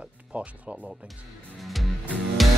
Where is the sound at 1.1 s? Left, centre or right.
Centre.